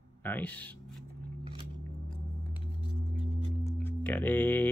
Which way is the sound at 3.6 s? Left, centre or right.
Centre.